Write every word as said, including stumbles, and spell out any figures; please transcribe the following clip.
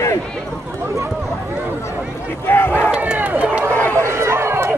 Get down here!